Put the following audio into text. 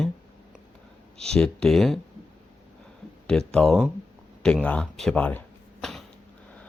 81 13 15ဖြစ်ပါတယ်။